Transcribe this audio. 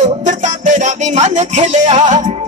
फिर तां तेरा भी मन खिलिया।